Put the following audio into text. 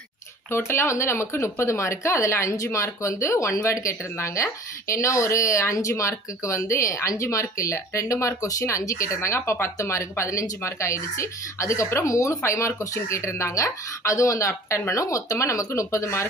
டோட்டலாக வந்து நமக்கு 30 மார்க்கு. அதில் 5 மார்க் வந்து ஒன் வேர்டு கேட்டிருந்தாங்க. என்ன ஒரு 5 மார்க்குக்கு வந்து 5 மார்க் இல்லை, 2 மார்க் கொஷின் 5 கேட்டிருந்தாங்க. அப்போ 10 மார்க், 15 மார்க் ஆயிடுச்சு. அதுக்கப்புறம் 3 5 மார்க் கொஷின் கேட்டிருந்தாங்க. அதுவும் வந்து அட்டன் பண்ணோம். மொத்தமாக நமக்கு 30 மார்க்.